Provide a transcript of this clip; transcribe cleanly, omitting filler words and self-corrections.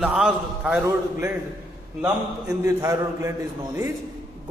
Enlarged thyroid gland, lump in the thyroid gland is known as.